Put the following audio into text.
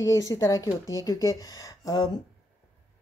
ये इसी तरह की होती हैं क्योंकि।